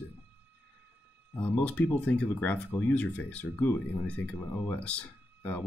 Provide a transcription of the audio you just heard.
Do. Most people think of a graphical user interface, or GUI, when they think of an OS.